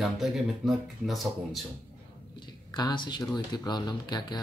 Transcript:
जानता है कि मैं इतना कितना सुकून से हूँ। जी, कहाँ से शुरू हुई थी प्रॉब्लम, क्या क्या?